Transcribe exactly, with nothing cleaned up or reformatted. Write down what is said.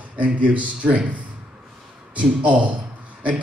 And give strength to all. And